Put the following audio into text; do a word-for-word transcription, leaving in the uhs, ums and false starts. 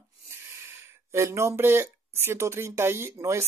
El nombre ciento treinta i no es